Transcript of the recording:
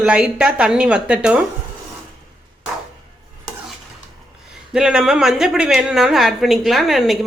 லைட்டாக தண்ணி வத்தட்டும். இதில் நம்ம மஞ்சப்பொடி வேணும்னாலும் ஆட் பண்ணிக்கலாம். நான் இன்றைக்கி